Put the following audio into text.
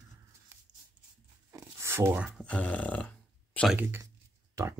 4 Psychic Dark.